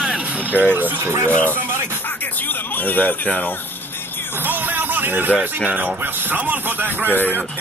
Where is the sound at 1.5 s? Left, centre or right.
Right.